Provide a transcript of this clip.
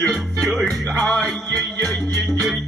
Ay, ay, ay, ay, ay.